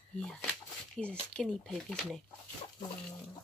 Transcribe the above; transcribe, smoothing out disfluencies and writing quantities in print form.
Yeah, he's a skinny pig, isn't he?